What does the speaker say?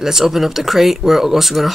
Let's open up the crate. We're also going to